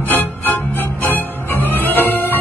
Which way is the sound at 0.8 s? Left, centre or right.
Left.